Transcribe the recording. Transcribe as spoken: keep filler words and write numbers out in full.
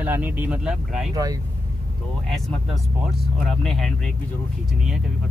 चलानी, डी मतलब drive, drive, तो एस मतलब स्पोर्ट्स, और आपने हैंड ब्रेक भी जरूर खींचनी है, कभी।